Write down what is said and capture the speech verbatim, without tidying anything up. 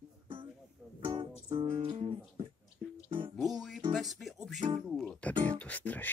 Můj pes mi obživnul. Tady je to strašný.